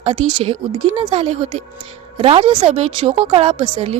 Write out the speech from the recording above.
अतिशय उद्विग्न झाले होते. राजसभेत शोककळा पसरली.